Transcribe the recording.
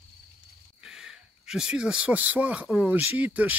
Je suis ce soir en gîte.